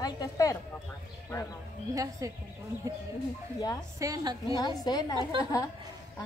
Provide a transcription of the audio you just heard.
Ahí te espero. Bueno, ya se comprometió. Ya. Cena. Ajá, cena.